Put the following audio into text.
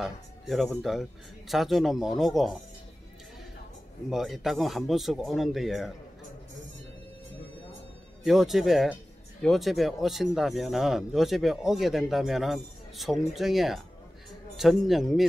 여러분들 자주는 못 오고 뭐 이따금 한 번 쓰고 오는데, 요 집에 오신다면은, 요 집에 오게 된다면은 송정의 전영민.